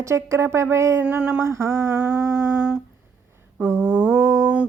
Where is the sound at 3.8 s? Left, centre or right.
Right.